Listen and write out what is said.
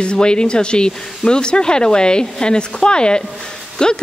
She's waiting till she moves her head away and is quiet. Good